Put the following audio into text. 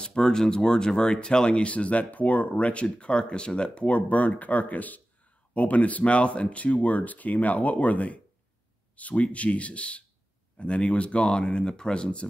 Spurgeon's words are very telling. He says that poor wretched carcass, or that poor burned carcass, opened its mouth and two words came out. What were they? Sweet Jesus. And then he was gone and in the presence of